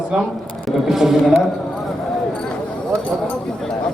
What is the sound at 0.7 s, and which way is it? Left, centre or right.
Speech, centre.